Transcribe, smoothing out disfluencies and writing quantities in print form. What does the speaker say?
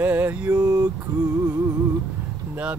ゆく。